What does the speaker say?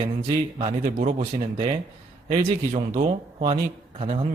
되는지 많이들 물어보시는데 LG 기종도 호환이 가능합니다.